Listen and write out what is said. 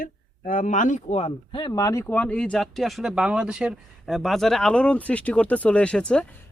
মানিক one, হ্যাঁ, মানিক one এই জাতটি আসলে বাংলাদেশের বাজারে আলোড়ন সৃষ্টি করতে চলে এসেছে।